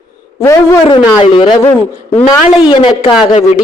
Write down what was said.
ஒவ்வொரு நாள் இரவும் நாளை எனக்காக.